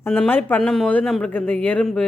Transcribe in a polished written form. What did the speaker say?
அந்த மாதிரி பண்ணும்போது நம்மளுக்கு இந்த எறும்பு.